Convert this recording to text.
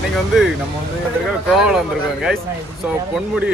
இன்னைக்கு வந்து நம்ம வந்து கோவளம் வந்திருக்கோம் கைஸ். ஸோ பொன்முடி.